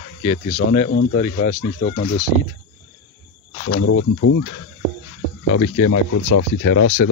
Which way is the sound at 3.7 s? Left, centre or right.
Left.